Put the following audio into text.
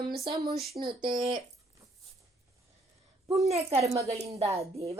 ಸಮುಷ್ಣುತೆ. ಪುಣ್ಯಕರ್ಮಗಳಿಂದ ದೇವ.